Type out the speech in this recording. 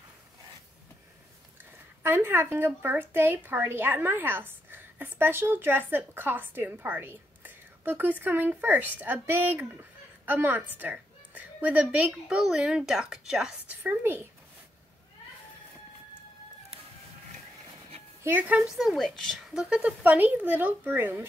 I'm having a birthday party at my house, a special dress-up costume party. Look who's coming first, a monster, with a big balloon duck just for me. Here comes the witch. Look at the funny little broom.